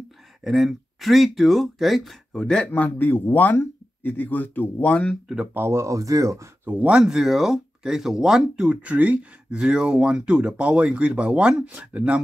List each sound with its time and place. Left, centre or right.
0.4 s speech: centre
2.3 s speech: centre
2.7 s speech: left
5.5 s speech: right
6.6 s speech: right
6.9 s speech: centre